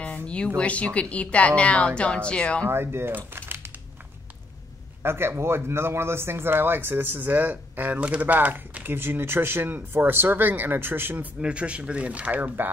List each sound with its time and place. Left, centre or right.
0.0 s a sound: centre
0.6 s a woman's voice: left
2.7 s speech: right
3.3 s a sound: right
5.0 s a man's voice: right
8.0 s speech: right
11.4 s speech: centre